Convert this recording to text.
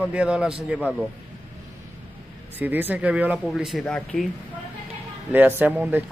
Con $10 se lleva dos. Si dicen que vio la publicidad aquí, le hacemos un descuento.